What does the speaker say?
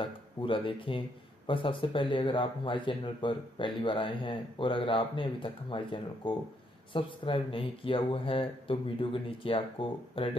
तक पूरा देखें। पर सबसे पहले अगर आप हमारे चैनल पर पहली बार आए हैं और अगर आपने अभी तक हमारे चैनल को सब्सक्राइब नहीं किया हुआ है तो वीडियो के नीचे आपको रेड